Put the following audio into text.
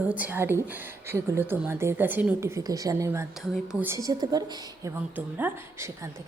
ছাড়ি সেগুলো তোমাদের কাছে নোটিফিকেশানের মাধ্যমে পৌঁছে যেতে পারে এবং তোমরা সেখান থেকে।